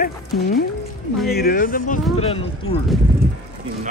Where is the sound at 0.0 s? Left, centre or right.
Left.